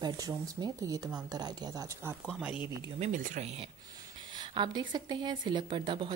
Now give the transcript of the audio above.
Bedrooms में। तो ये तमाम तर आइडियाज़ आज आपको हमारी ये वीडियो में मिल रहे हैं। आप देख सकते हैं सिलक पर्दा बहुत।